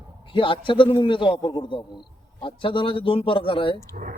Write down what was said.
हे आच्छादन म्हणून याचा वापर करतो आपण. आच्छादनाचे दोन प्रकार आहे.